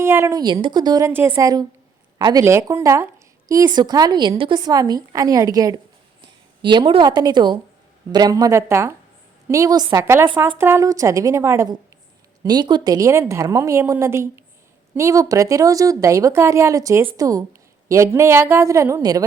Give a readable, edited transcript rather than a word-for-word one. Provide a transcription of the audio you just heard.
ఎందుకు దూరం చేశారు? అవి లేకుండా ఈ సుఖాలు ఎందుకు స్వామి అని అడిగాడు. యముడు అతనితో, బ్రహ్మదత్త, నీవు సకల శాస్త్రాలు చదివినవాడవు. నీకు తెలియని ధర్మం ఏమున్నది? నీవు ప్రతిరోజు దైవకార్యాలు చేస్తూ యజ్ఞయాగాదులను